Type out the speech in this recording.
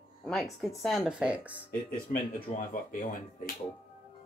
Makes good sound effects. It's meant to drive up behind people.